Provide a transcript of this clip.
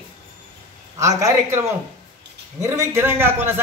ఆ కార్యక్రమం నిర్విఘ్నంగా.